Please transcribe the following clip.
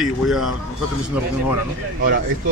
Y voy a, nosotros tenemos una reunión ahora, ¿no? Ahora, esto.